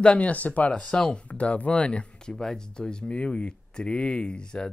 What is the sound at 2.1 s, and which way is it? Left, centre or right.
Speech, centre.